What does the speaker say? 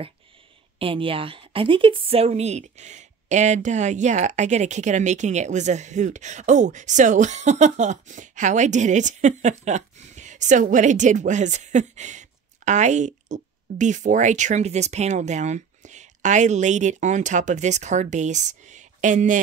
And yeah, I think it's so neat. And yeah, I get a kick out of making it. It was a hoot. Oh, so how I did it. So what I did was before I trimmed this panel down, I laid it on top of this card base, and then